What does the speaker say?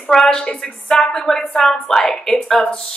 Brush is exactly what it sounds like. It's a